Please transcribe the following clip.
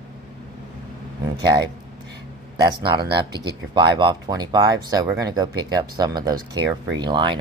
Okay. That's not enough to get your 5 off 25, so we're going to go pick up some of those Carefree liners.